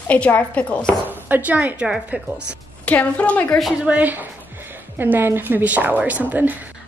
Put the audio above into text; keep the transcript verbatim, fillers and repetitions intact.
A jar of pickles. A giant jar of pickles. Okay, I'm gonna put all my groceries away and then maybe shower or something.